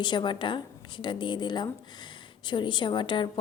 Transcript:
সরিষা বাটা সেটা দিয়ে দিলাম। সরিষা বাটার।